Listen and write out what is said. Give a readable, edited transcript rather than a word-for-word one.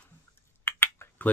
Click.